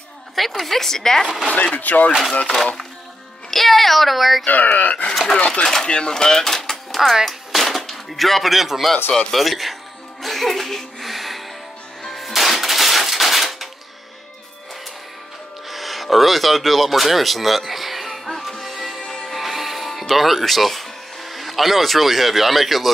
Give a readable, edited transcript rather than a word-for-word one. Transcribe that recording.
I think we fixed it, Dad. Need to charge it, that's all. Yeah, it ought to work. All right, here, I'll take the camera back. All right. You drop it in from that side, buddy. I really thought it'd do a lot more damage than that. Don't hurt yourself. I know it's really heavy. I make it look